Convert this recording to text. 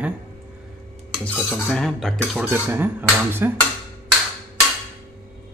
तो इसको चलते हैं, ढक के छोड़ देते हैं आराम से।